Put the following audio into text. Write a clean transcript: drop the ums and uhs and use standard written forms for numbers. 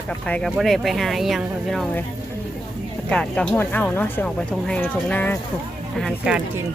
กับไผก็บ่ได้ไปหาอีหยังพ่อพี่น้องเลย อากาศก็ร้อนเอ้าเนาะสิออกไปทงไฮ่ทงนาอาหารการกิน